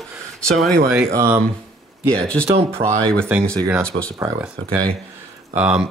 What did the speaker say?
So anyway, yeah, just don't pry with things that you're not supposed to pry with, okay?